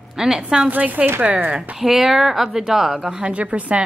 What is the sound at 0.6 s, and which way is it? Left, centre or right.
Speech, right.